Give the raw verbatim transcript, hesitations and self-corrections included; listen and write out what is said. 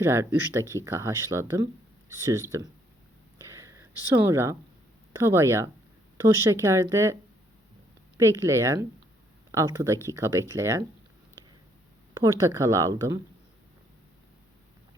Tekrar üç dakika haşladım, süzdüm. Sonra tavaya toz şekerde bekleyen, altı dakika bekleyen portakal aldım.